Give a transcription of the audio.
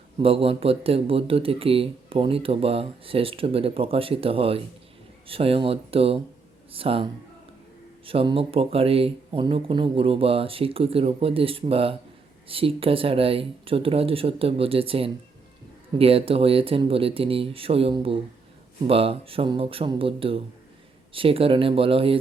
ভগবান প্রত্যেক বুদ্ধ থেকে প্রণীত বা শ্রেষ্ঠ বলে প্রকাশিত হয়। স্বয়ং অর্থ সাং। সম্যক প্রকারে অন্য কোনো গুরু বা শিক্ষকের উপদেশ বা শিক্ষা ছাড়াই চতুরার্য সত্য বুঝেছেন, জ্ঞাত হয়েছেন বলে তিনি স্বয়ম্ভু বা সম্যক সম্বুদ্ধ। সে কারণে বলা হয়েছে।